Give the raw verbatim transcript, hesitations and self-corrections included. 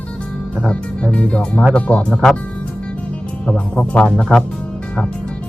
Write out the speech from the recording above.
นะครับและมีดอกไม้ประกอบนะครับ ระหว่างข้อความนะครับครับ